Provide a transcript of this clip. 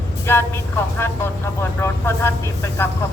ญาติมิตรของท่านบนขบวนรถเพราะท่านเตรียมไปกับขบ